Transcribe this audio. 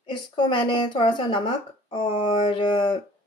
इसको मैंने थोड़ा सा नमक और